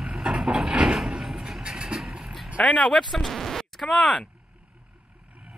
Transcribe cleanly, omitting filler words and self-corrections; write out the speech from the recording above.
Hey, now whip some come on.